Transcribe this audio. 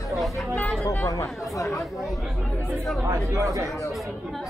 Oh, wrong one. Okay.